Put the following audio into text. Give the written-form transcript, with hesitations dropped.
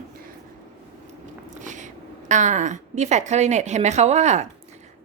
B flat clarinet เห็นไหมคะว่า